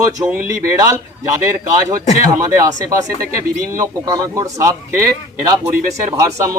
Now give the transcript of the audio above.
জঙ্গলি বেড়াল, যাদের কাজ হচ্ছে আমাদের আশেপাশে থেকে বিভিন্ন পোকামাকড় সাপ খেয়ে এরা পরিবেশের ভারসাম্য।